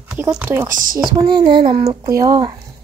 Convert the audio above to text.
이것도 역시 손에는 안 묻고요.